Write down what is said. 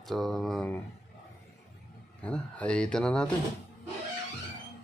So, yan na, hayitan na natin.